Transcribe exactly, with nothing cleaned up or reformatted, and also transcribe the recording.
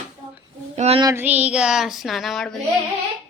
ಇವ ನೋಡ್ರಿ, ಈಗ ಸ್ನಾನ ಮಾಡಿ ಬಂದ.